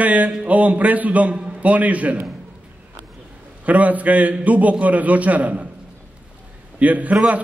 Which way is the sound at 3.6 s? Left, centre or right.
Right.